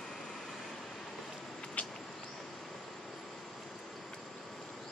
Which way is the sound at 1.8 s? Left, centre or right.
Left.